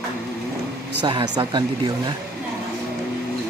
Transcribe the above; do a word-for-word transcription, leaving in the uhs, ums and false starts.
สาหัสสากันทีเดียวนะ